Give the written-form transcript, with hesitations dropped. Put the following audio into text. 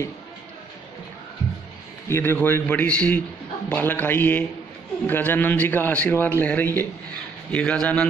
ये देखो एक बड़ी सी बालक आई है, गजानन जी का आशीर्वाद ले रही है। ये गजानन।